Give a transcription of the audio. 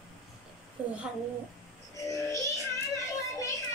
Từ Hà Nội.